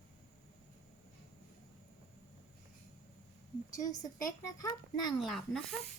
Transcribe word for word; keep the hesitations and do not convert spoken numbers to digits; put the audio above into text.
ชื่อสเต็กนะครับ นั่งหลับนะครับ